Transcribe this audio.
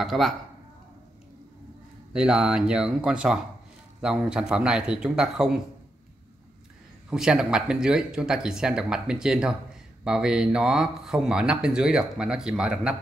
Các bạn, đây là những con sò. Dòng sản phẩm này thì chúng ta không xem được mặt bên dưới, chúng ta chỉ xem được mặt bên trên thôi. Bởi vì nó không mở nắp bên dưới được mà nó chỉ mở được nắp.